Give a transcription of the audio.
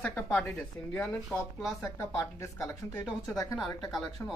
একটা party dress, ইন্ডিয়ানের top class একটা party dress collection. তো এটা হচ্ছে দেখেন আরেকটা কালেকশন।